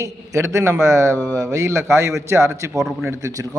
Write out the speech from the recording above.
எடுத்து நம்ம வெயிலில் காய வச்சு அரைச்சி பவுடர் பண்ணி எடுத்து வச்சுருக்கோம்.